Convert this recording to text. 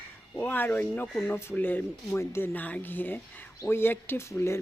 ও আর অন্য কোনো ফুলের মধ্যে না গিয়ে ওই একটি ফুলের।